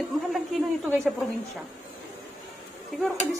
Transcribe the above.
Mahal ang kilo nito guys sa probinsya. Siguro kung.